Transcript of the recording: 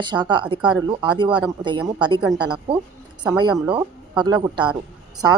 శాఖ అధికారులు ఆదివారం ఉదయం 10 గంటలకు సమయంలో పగులగొట్టారు.